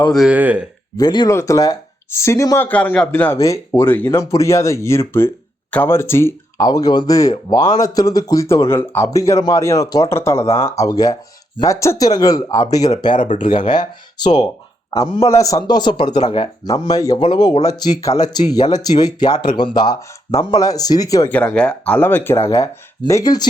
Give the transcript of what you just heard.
அதாவது வெளியுலகத்தில் சினிமாக்காரங்க அப்படின்னாவே ஒரு இனம் புரியாத ஈர்ப்பு, கவர்ச்சி, அவங்க வந்து வானத்திலிருந்து குதித்தவர்கள் அப்படிங்கிற மாதிரியான தோற்றத்தால் தான் அவங்க நட்சத்திரங்கள் அப்படிங்கிற பேரை பெற்றிருக்காங்க. ஸோ நம்மளை சந்தோஷப்படுத்துகிறாங்க. நம்ம எவ்வளவோ உழைச்சி களைச்சி இழைச்சி போய் தியேட்டருக்கு வந்தால் நம்மளை சிரிக்க வைக்கிறாங்க, அழ வைக்கிறாங்க, நெகிழ்ச்சி.